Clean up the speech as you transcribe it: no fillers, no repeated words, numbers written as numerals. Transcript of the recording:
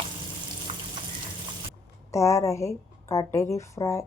तयार आहे काटेरी फ्राय.